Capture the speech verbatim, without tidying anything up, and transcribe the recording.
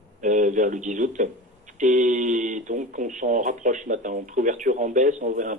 euh, vers le dix août. Et donc on s'en rapproche ce matin. En préouverture en baisse, on ouvert un